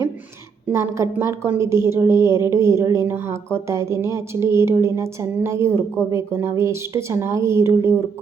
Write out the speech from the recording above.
ನಾನು ಕಟ್ ಮಾಡ್ಕೊಂಡಿದ್ದ ಈರುಳ್ಳಿ 2 ಈರುಳ್ಳಿನೂ ಹಾಕೋತಾ ಇದ್ದೀನಿ. ಆ್ಯಕ್ಚುಲಿ ಈರುಳ್ಳಿನ ಚೆನ್ನಾಗಿ ಹುರ್ಕೋಬೇಕು. ನಾವು ಎಷ್ಟು ಚೆನ್ನಾಗಿ ಈರುಳ್ಳಿ.